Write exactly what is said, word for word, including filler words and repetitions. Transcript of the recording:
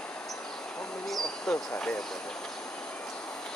How many octaves are there, brother?